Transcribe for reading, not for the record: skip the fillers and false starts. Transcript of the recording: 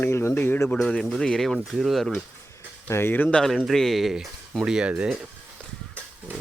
பணியில் வந்து ஈடுபடுவது என்பது இறைவன் திரு அருள் இருந்தாலன்றி முடியாது.